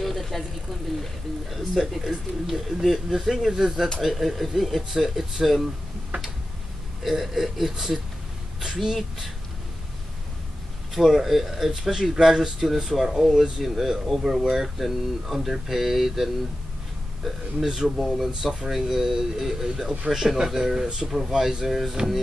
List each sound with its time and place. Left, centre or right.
0.0 s a sound: centre
1.0 s speech: centre
7.0 s speech: centre
11.0 s speech: centre
18.4 s speech: centre